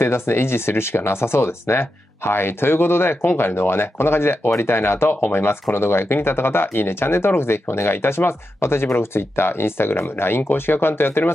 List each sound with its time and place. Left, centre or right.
0.0 s speech: left